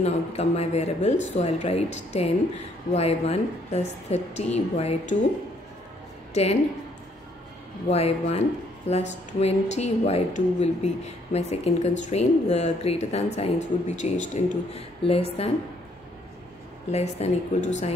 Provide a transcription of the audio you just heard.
Now become my variable. So I'll write 10 y1 plus 30 y2, 10 y1 plus 20 y2 will be my second constraint. The greater than signs would be changed into less than equal to sign.